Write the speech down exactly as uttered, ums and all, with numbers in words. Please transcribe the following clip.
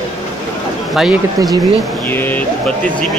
भाई ये कितनी जी बी है? ये बत्तीस जी बी।